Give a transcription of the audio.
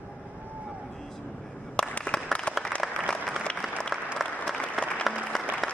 On applaudit, s'il vous plaît.